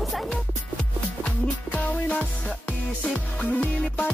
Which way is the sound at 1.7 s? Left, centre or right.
Centre.